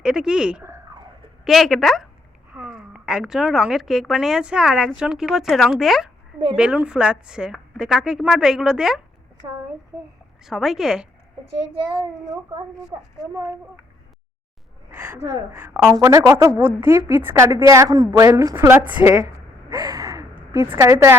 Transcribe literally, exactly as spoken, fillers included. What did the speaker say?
এটা কি কেক? এটা হ্যাঁ। একজন রঙের কেক বানিয়েছে আর একজন কি করছে, রং দিয়ে বেলুন ফুলাচ্ছে। দিয়ে কাকে কি মারবে এগুলো দিয়ে? সবাইকে। সবাইকে? যে যা লোক আসবে তাকে মারবো। ধরো। অঙ্কনের কত বুদ্ধি, পিচকারি দিয়ে এখন বেলুন ফুলাচ্ছে। পিচকারি তো।